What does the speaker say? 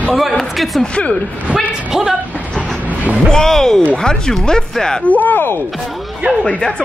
All right, let's get some food. Wait, hold up. Whoa, how did you lift that? Whoa. Holy, that's